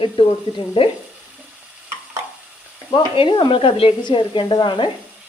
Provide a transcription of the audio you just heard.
ഇട്ട് കൊടുത്തിട്ടുണ്ട്. അപ്പോൾ ഇനി നമ്മൾക്കതിലേക്ക് ചേർക്കേണ്ടതാണ്.